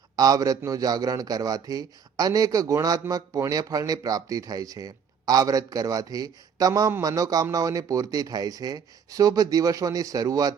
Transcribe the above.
આ વ્રતનું જાગરણ કરવાથી અનેક ગુણાત્મક પુણ્યફળની પ્રાપ્તિ થાય છે. આ વ્રત કરવાથી તમામ મનોકામનાઓની પૂર્તિ થાય છે, શુભ દિવસોની શરૂઆત.